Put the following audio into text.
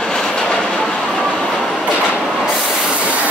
(no speech)